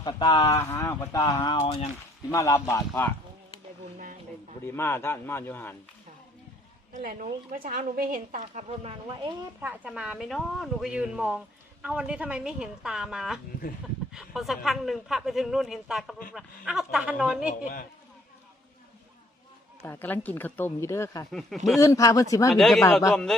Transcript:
กระตาหากระตาหาเอาหยังสิมารับบาตรพระ โอ้ได้บุญมากเลยค่ะ บุรีมาท่านมาอยู่หัน ค่ะนั่นแหละหนูเมื่อเช้าหนูไม่เห็นตาขับรถมาหนูว่าเอ๊ะพระจะมาไหมเนาะหนูก็ยืนมอง เอาวันนี้ทำไมไม่เห็นตามา พอสักพักหนึ่งพระไปถึงนู่นเห็นตาขับรถมาอ้าวตานอนนี่ ตากำลังกินข้าวต้มอยู่เด้อค่ะ มื้ออื่นพาเพิ่นสิมา มาเด้อกิน บิณฑบาตบ่ ข้าวต้มเด้อ